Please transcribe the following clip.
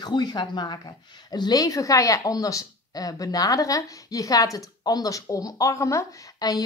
Groei gaat maken. Het leven ga jij anders benaderen. Je gaat het anders omarmen. En